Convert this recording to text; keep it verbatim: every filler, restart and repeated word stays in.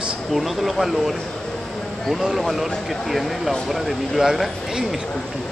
Uno de los valores, uno de los valores que tiene la obra de Emilio Agra en escultura.